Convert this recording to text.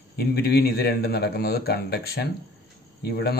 In between ഇത് രണ്ടും നടക്കുന്നത് കണ്ടക്ഷൻ. ഇവിടെ.